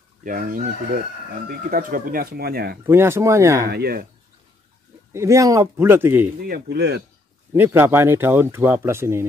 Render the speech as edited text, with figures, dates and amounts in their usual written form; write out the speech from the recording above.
Yang ini bulat. Nanti kita juga punya semuanya. Punya semuanya. Nah, iya. Ini yang bulat ini. Ini yang bulat. Ini berapa ini daun 2 plus ini?